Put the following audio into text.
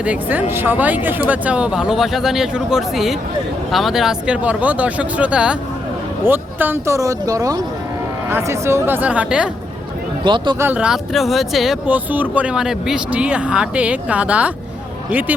দেখছেন সবাইকে শুভেচ্ছা ও ভালোবাসা জানিয়ে শুরু করছি আমাদের আজকের পর্ব। দর্শক শ্রোতা, অত্যন্ত রোদ গরম, আছি চৌগাছার হাটে। গতকাল রাত্রে হয়েছে প্রচুর পরিমাণে বৃষ্টি, হাটে কাদা।